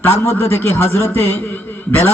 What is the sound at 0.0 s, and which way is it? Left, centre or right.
A man's voice, left.